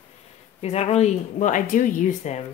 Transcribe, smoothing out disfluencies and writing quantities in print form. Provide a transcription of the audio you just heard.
Because I don't really, well, I do use them.